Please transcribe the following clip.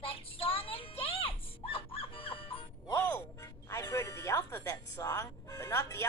Song and dance. Whoa! I've heard of the alphabet song, but not the